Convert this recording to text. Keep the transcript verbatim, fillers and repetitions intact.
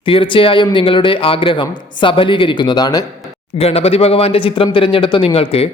തീർച്ചയായും നിങ്ങളുടെ ആഗ്രഹം സഫലീകരിക്കുന്നതാണ്. ഗണപതി ഭഗവാന്റെ ചിത്രം തിരഞ്ഞെടുത്ത നിങ്ങൾക്ക്.